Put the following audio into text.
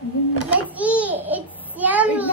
Let's eat. It's yummy.